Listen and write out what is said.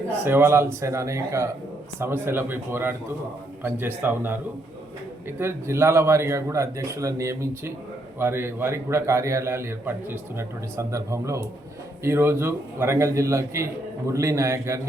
సేవాలాల్ సేన అనేక సమస్యలపై పోరాడుతూ పనిచేస్తూ ఉన్నారు. అయితే జిల్లాల వారీగా కూడా అధ్యక్షులను నియమించి వారికి కూడా కార్యాలయాలు ఏర్పాటు చేస్తున్నటువంటి సందర్భంలో ఈరోజు వరంగల్ జిల్లాకి మురళీ నాయక్ గారిని.